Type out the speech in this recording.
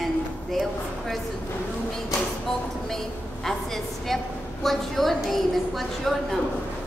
And there was a person who knew me, they spoke to me. I said, Step, what's your name and what's your number?